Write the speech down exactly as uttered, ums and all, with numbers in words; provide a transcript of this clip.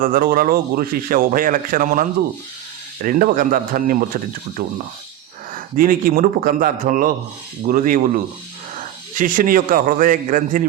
దరువులలో గురు శిష్య ఉభయ లక్షణమునందు రెండవ కందార్థాన్ని ముచ్చటించుకుంటూ ఉన్నాం. దీనికి మునుపు కందార్థంలో గురుదేవులు శిష్యుని యొక్క హృదయ గ్రంథిని.